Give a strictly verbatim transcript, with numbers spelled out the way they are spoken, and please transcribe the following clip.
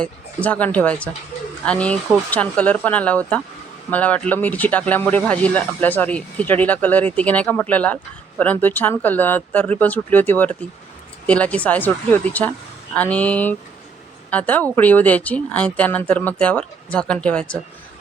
झाकण ठेवायचं. आणि खूप छान कलर पण आला होता. मला वाटलं मिरची टाकल्यामुळे भाजीला आपल्या सॉरी खिचडीला कलर येते की नाही का म्हटलं लाल, परंतु छान कलर, तर्री पण सुटली होती वरती, तेलाची साय सुटली होती छान. आणि आता उकळी येऊ द्यायची आणि त्यानंतर मग त्यावर झाकण ठेवायचं.